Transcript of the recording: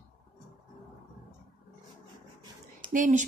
Neymiş?